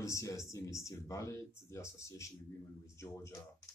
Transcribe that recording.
Policy, I think, is still valid. The association agreement with Georgia.